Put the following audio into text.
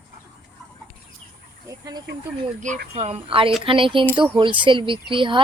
এখানে কিন্তু মুরগির ফার্ম, আর এখানে কিন্তু হোলসেল বিক্রি হয়।